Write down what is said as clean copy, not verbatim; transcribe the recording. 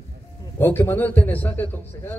Wawki Manuel Tenesaca, concejal.